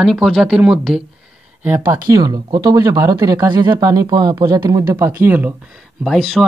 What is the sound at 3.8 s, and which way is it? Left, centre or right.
Speech, right.